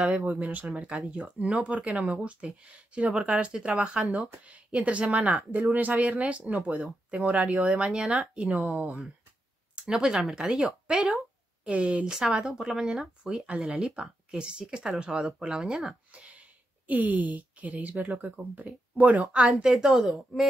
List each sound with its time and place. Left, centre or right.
0.7 s speech: centre
3.1 s speech: centre
7.2 s speech: centre
15.9 s a sound: centre
18.1 s speech: right
19.4 s speech: centre